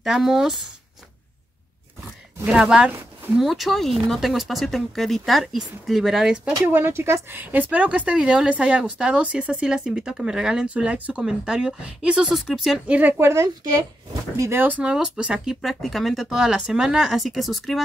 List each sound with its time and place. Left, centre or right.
0.0 s speech: centre
2.4 s speech: centre
6.7 s speech: right; by 12.8 s centre
12.8 s speech: centre
13.2 s speech: right
14.6 s speech: centre
15.6 s speech: centre